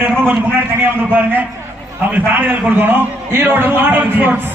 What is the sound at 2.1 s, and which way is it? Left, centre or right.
A man's voice, right.